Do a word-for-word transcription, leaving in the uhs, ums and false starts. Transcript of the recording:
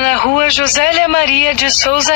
Na Rua Josélia Maria de Souza.